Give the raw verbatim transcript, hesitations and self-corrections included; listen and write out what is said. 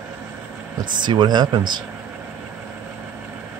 Let's see what happens.